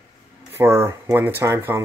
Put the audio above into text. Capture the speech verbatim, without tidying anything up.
for when the time comes.